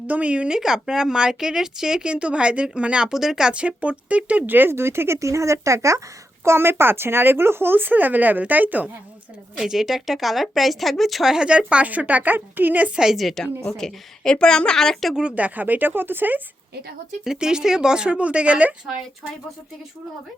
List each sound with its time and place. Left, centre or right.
0.1 s a woman's voice: right; by 3.5 s centre
3.5 s a woman's voice: right
4.4 s a woman's voice: right
4.7 s speech: right
6.4 s speech: right
9.6 s speech: centre
11.4 s a woman's voice: right
13.1 s speech: centre
13.7 s a woman's voice: centre
15.4 s a woman's voice: right
17.3 s a woman's voice: centre